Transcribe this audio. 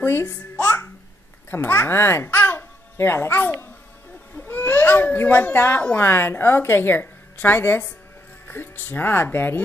Please? Come on. Here, Alex. You want that one. Okay, here. Try this. Good job, Betty.